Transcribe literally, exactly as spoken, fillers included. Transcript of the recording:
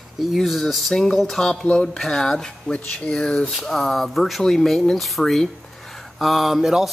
It uses a single top load pad, which is uh, virtually maintenance free. Um, it also